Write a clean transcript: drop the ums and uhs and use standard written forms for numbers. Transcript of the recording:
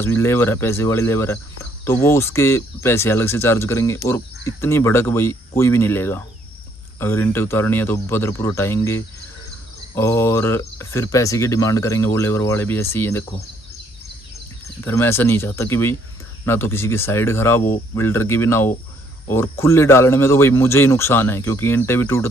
भी लेबर है, पैसे वाले लेबर है, तो वो उसके पैसे अलग से चार्ज करेंगे। और इतनी भड़क भाई कोई भी नहीं लेगा। अगर ईंटें उतारनी है तो बदरपुर उठाएंगे और फिर पैसे की डिमांड करेंगे, वो लेबर वाले भी ऐसे ही हैं। देखो फिर मैं ऐसा नहीं चाहता कि भाई ना तो किसी की साइड ख़राब हो, बिल्डर की भी ना हो, और खुले डालने में तो भाई मुझे ही नुकसान है, क्योंकि ईंटें भी टूट।